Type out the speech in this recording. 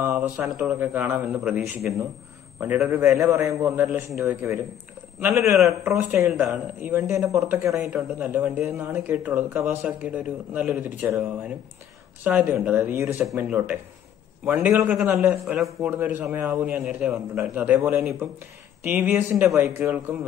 അവസാനത്തോടൊക്കെ കാണാമെന്ന് പ്രതീക്ഷിക്കുന്നു. വണ്ടിയുടെ ഒരു വില പറയുമ്പോൾ 1.5 ലക്ഷം രൂപയ്ക്ക് വരും. നല്ലൊരു റെട്രോ സ്റ്റൈൽഡാണ് ഈ വണ്ടി. തന്നെ പുറത്തൊക്കെ ഇറങ്ങിയിട്ടുണ്ട്. നല്ല വണ്ടി എന്നാണ് കേട്ടിട്ടുള്ളത്. കവാസാക്കിയുടെ ഒരു നല്ലൊരു തിരിച്ചുവരവാനും സാധ്യതയുണ്ട്. അതായത് ഈ ഒരു സെഗ്മെന്റിലോട്ടെ വണ്ടികൾക്കൊക്കെ നല്ല വില കൂടുന്ന ഒരു സമയമാകുമെന്ന് ഞാൻ നേരത്തെ പറഞ്ഞിട്ടുണ്ടായിരുന്നു. അതേപോലെ തന്നെ ഇപ്പം TVSന്റെ ബൈക്കുകൾക്കും.